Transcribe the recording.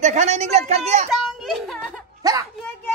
देखा नहीं निकले कर दिया। ये क्या?